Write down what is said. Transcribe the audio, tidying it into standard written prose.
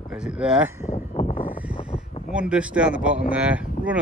Is it there? One disc down the bottom there, run